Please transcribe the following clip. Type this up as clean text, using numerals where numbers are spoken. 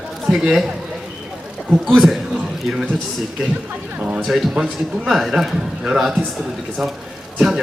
세계 곳곳에 이름을 터칠 수 있게 저희 동방신기뿐만 아니라 여러 아티스트 분들께서 참.